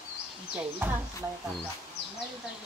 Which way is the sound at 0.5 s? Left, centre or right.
Centre.